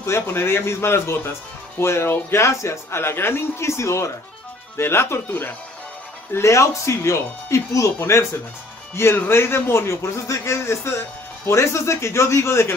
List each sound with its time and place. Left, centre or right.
0.0 s speech: left
6.3 s speech: left